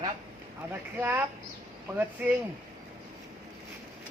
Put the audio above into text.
ครับ เอานะครับ เปิดซิง